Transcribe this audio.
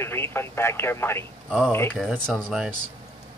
Refund back your money. Oh, okay. That sounds nice.